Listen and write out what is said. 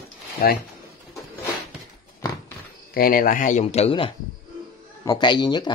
Đây, cây này là hai dòng chữ nè, một cây duy nhất à.